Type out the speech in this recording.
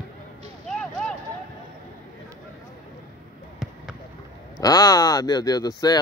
Ah, meu Deus do céu.